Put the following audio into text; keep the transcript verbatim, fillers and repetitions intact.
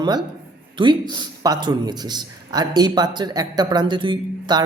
তুই পাত্র নিয়েছিস, আর এই পাত্রের একটা প্রান্তে তুই তার।